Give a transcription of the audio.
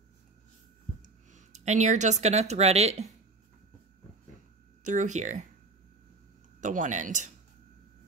And you're just gonna thread it through here, the one end.